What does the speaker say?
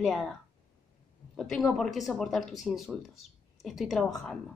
Empleada. No tengo por qué soportar tus insultos. Estoy trabajando.